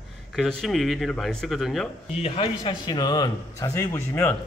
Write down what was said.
그래서 12mm를 많이 쓰거든요. 이 하이 샤시는 자세히 보시면